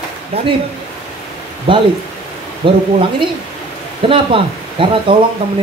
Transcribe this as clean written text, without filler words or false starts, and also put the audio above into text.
Dandim balik baru pulang ini. Kenapa? Karena tolong temenin.